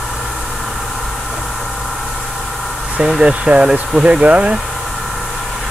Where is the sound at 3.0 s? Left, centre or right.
Centre.